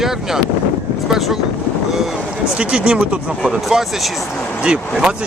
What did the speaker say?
Червня, з першого Скільки днів ви тут знаходитесь? 26 днів. Діб.